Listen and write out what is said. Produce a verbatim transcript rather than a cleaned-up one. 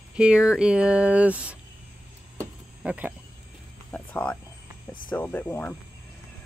Here is, okay, that's hot. It's still a bit warm.